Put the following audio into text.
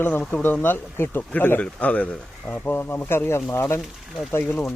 നമുക്കിവിടെ വന്നാൽ കിട്ടും. കിട്ടും കിട്ടും കിട്ടും. അതെ അതെ അതെ. അപ്പോൾ നമുക്കറിയാം നാടൻ തൈകളുമുണ്ട്.